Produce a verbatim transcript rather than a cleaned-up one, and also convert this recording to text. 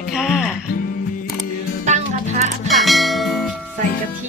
ค่ะ ตั้งกระทะค่ะ ใส่กะทิ